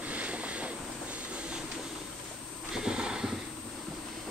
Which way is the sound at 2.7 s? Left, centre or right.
Centre.